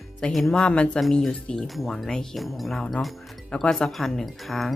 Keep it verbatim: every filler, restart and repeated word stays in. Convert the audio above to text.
จะเห็นว่ามันจะมีอยู่สี่ห่วงในเข็มของเราเนาะแล้วก็จะพันหนึ่งครั้ง